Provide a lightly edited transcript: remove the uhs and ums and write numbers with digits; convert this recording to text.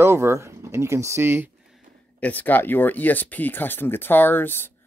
Over, and you can see it's got your ESP Custom Guitars.